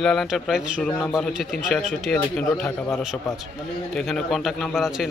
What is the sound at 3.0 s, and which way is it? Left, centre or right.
Speech, centre.